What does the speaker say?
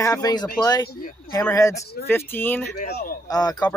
Half innings of play. Hammerheads 15, Copper.